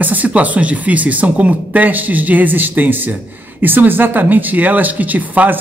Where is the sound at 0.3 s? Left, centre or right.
Right.